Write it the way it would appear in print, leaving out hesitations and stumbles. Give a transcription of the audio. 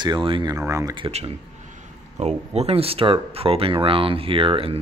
Ceiling and around the kitchen. Oh, we're going to start probing around here and